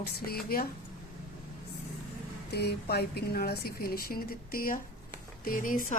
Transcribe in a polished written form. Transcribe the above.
سلیو آ تے پائپنگ نال اسیں فنشنگ دتی آ تے ایہدی۔